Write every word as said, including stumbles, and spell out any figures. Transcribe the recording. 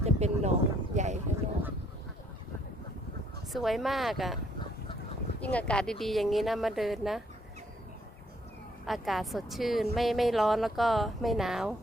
จะเป็นหนองใหญ่ข้างนอก สวยมากอะ่ะ ยิ่งอากาศดีๆอย่างนี้นะมาเดินนะ อากาศสดชื่นไม่ไม่ร้อนแล้วก็ไม่หนาว